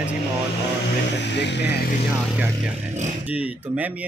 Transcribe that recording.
जी mall और देखते हैं कि यहाँ क्या क्या है। जी तो मैं।